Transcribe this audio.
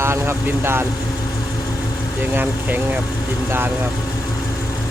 านครับดินดาน เจองานแข็งครับดินดานครับ